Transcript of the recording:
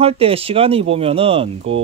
할 때 시간이 보면은 그